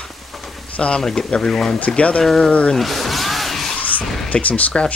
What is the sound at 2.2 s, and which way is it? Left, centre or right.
Speech, centre.